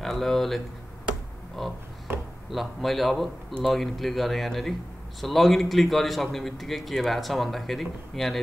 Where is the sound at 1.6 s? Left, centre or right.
Centre.